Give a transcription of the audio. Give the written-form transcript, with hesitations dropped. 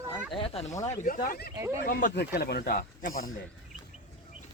തനുമോളെ വിജിത്ത കൊമ്പത്ത് നിൽക്കല്ലേ പണിട്ടാ, ഞാൻ പറഞ്ഞില്ലേ.